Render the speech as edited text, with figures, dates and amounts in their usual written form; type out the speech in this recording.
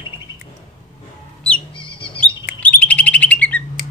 (no speech)